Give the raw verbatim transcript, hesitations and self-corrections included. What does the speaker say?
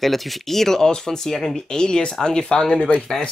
Relativ edel aus von Serien wie Alias angefangen, über ich weiß.